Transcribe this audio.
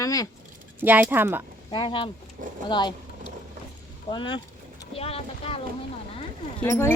แม่ ยายทำอ่ะ ได้ทำอร่อย พอนะ พี่อ้อนเอาตะกร้าลงให้หน่อยนะ กิน